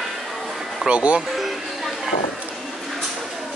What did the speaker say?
그러고.